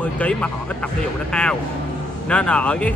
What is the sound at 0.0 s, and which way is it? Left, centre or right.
A man's voice, centre.